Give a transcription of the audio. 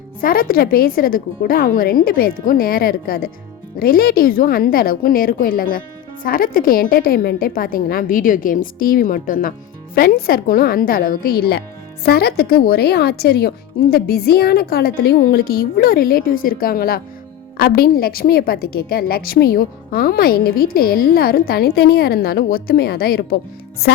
சரத்திட்ட பேசுறதுக்கு கூட அவங்க ரெண்டு பேர்த்துக்கும் நேரம் இருக்காது. ரிலேட்டிவ்ஸும் அந்த அளவுக்கு நெருக்கம் இல்லைங்க. சரத்துக்கு என்டர்டெயின்மெண்ட்டே பார்த்தீங்கன்னா video games, TV மட்டும்தான். ஃப்ரெண்ட்ஸ் சர்க்கிளும் அந்த அளவுக்கு இல்லை. சரத்துக்கு ஒரே ஆச்சரியம், இந்த பிஸியான காலத்துலேயும் உங்களுக்கு இவ்வளோ ரிலேட்டிவ்ஸ் இருக்காங்களா அப்படின்னு லக்ஷ்மியை பார்த்து கேட்க, லக்ஷ்மியும் ஆமாம், எங்கள் வீட்டில் எல்லாரும் தனித்தனியாக இருந்தாலும் ஒத்துமையாக தான் இருப்போம்.